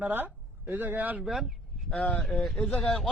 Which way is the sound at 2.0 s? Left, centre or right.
Left.